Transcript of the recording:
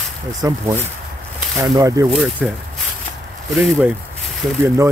at some point. I have no idea where it's at. But anyway, it's going to be another.